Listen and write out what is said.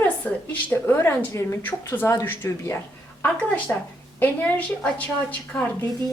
Burası işte öğrencilerimin çok tuzağa düştüğü bir yer. Arkadaşlar, enerji açığa çıkar dediğim